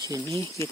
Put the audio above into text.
Sini kita.